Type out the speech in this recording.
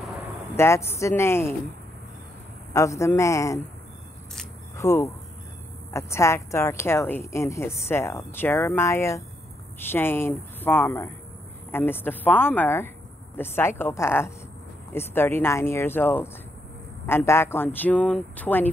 That's the name of the man who attacked R. Kelly in his cell, Jeremiah Shane Farmer. And Mr. Farmer, the psychopath, is 39 years old. And back on June